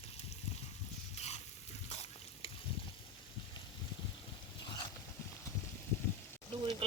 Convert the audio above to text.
ડુંગળી.